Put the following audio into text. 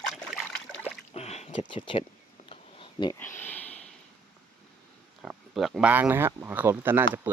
เช็ดเช็ดเช็ด นี่ ครับเปลือกบางนะฮะของตน่าจะเปลือก